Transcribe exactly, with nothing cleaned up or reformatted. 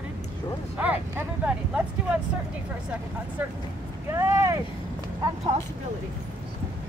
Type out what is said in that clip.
Sure. All right, everybody, let's do uncertainty for a second. Uncertainty. Good. And possibility.